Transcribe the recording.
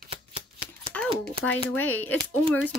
Oh, by the way, it's almost